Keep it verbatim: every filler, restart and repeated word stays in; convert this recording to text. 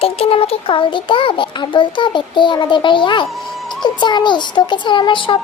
প্রত্যেকদিন আমাকে কল দিতে হবে আর বলতে হবে তে আমাদের বাড়ি আয়। তুই তো জানিস তোকে ছাড়া আমার সব।